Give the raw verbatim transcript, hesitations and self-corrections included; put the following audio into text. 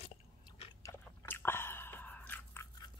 아.